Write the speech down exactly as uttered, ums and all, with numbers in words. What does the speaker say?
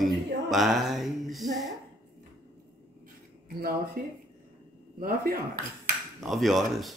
Em paz. Né? Nove, nove horas. Nove horas.